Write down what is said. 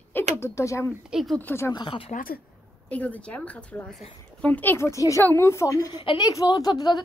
Ik wil dat jij me gaat verlaten. Ik wil dat jij me gaat verlaten. Want ik word hier zo moe van. En ik wil dat.